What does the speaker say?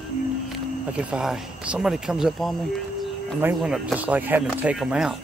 Like if somebody comes up on me, I may want to just like have to take them out.